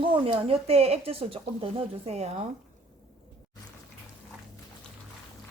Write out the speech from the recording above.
싱거우면 요때 액젓을 조금 더 넣어주세요.